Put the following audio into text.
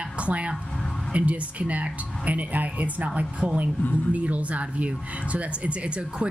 Clamp and disconnect, and it's not like pulling needles out of you. So it's a quick.